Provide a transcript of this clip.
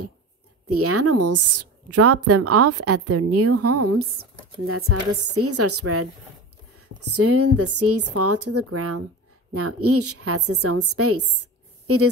The animals drop them off at their new homes, and that's how the seeds are spread. Soon the seeds fall to the ground. Now each has its own space. It is